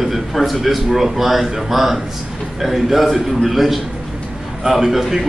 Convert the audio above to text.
The prince of this world blinds their minds, and he does it through religion. Because people